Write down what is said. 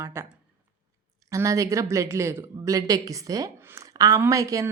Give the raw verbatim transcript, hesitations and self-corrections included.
నా దగ్గర బ్లడ్ లేదు. బ్లడ్ ఎక్కిస్తే ఆ అమ్మాయికి.